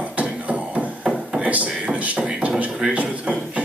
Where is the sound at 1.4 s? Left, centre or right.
Right.